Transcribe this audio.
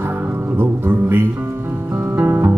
Over me.